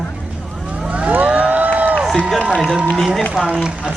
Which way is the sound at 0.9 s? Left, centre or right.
Right.